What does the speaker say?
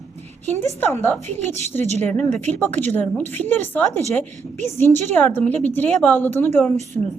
Hindistan'da fil yetiştiricilerinin ve fil bakıcılarının filleri sadece bir zincir yardımıyla bir direğe bağladığını görmüşsünüzdür.